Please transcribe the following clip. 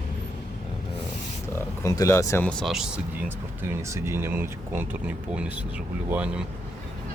Так, вентиляція, масаж сидінь, спортивні сидіння, мультиконтурні, повністю з регулюванням.